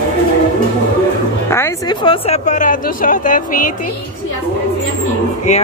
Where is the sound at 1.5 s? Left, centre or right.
Centre; by 3.7 s left.